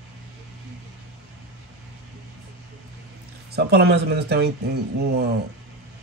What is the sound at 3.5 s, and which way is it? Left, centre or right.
Speech, right.